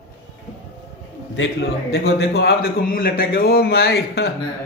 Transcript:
देख लो, देखो देखो, आप देखो मुंह लटक गया। ओ my.